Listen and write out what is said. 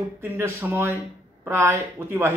উত্তীর্ণের সময় প্রায় অতিবাহিত।